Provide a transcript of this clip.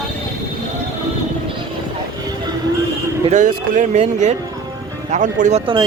এটা হচ্ছে স্কুলের মেন গেট, এখন পরিবর্তন হয়ে।